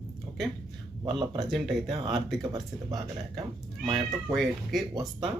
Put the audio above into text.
Okay, వాళ్ళ present అయితే ఆర్థిక పరిస్థితి బాగలేక మా యొక్క కువైట్కి వస్తా.